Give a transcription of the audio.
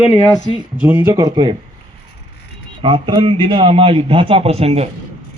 ह्याशी झुंज करतोय. रात्रंदिन आम्हा युद्धाचा प्रसंग.